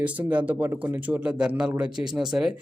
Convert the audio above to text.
చేస్తుంది. దాంతోపాటు కొన్ని చోట్ల ధర్నాలు కూడా చేసినా సరే.